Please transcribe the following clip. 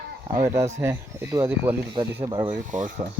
আৰু এটা আছে, এইটো আজি পোৱালি দুটা দিছে, বাৰবাৰী ক্ৰছ হয়।